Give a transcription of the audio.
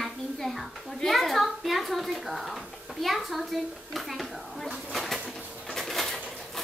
哪边最好？我觉得不要抽这个哦，不要抽这三个哦。